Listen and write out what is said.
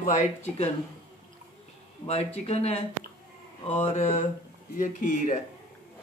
White chicken है और ये खीर है।